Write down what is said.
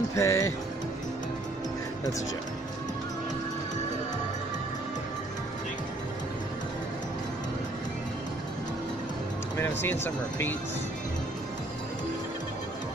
Pay. That's a joke. I mean, I'm seeing some repeats.